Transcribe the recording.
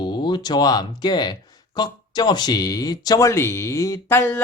저와 함께 걱정 없이 저 멀리 달라.